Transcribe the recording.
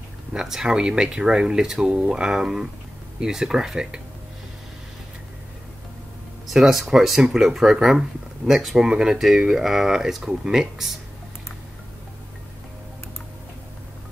And that's how you make your own little user graphic. So that's quite a simple little program. Next one we're going to do is called Mix.